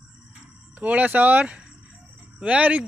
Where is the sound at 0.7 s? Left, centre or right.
Centre.